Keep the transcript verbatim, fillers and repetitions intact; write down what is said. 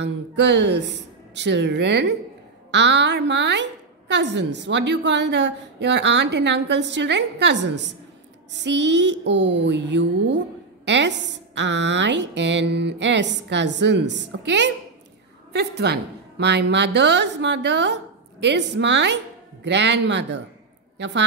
Uncle's children are my cousins. What do you call the your aunt and uncle's children? Cousins. C O U S I N S, cousins. Okay. Fifth one. My mother's mother is my grandmother. Your